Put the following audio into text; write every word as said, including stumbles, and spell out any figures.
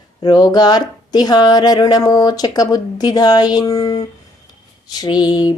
రోగార్తిహార రుణమోచక బుద్ధిదాయిన్. Shri.